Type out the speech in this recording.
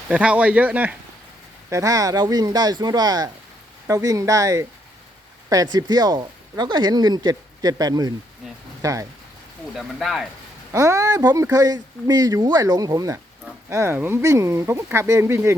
แต่ถ้าอ้อยเยอะนะ แต่ถ้าเราวิ่งได้สมมติว่าเราวิ่งได้80เที่ยว เราก็เห็นเงิน7-8 หมื่น เนี่ย ใช่ พูดแต่มันได้ เอ้ยผมเคยมีอยู่ไอ้หลงผมน่ะเออผมวิ่งผมขับเองวิ่งเอง